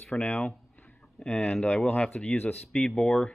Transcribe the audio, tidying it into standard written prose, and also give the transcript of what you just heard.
For now, and I will have to use a Speedbore